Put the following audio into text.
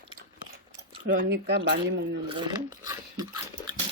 그러니까 많이 먹는 거죠.